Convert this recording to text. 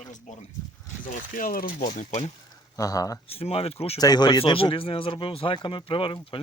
Розборний. Заводський, але розборний, поняв? Ага. Знімав, відкручу, там кольцо Це його рідний був? желізне я зробив, з гайками приварив, поняв?